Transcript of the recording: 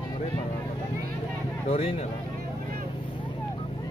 Dorine lah.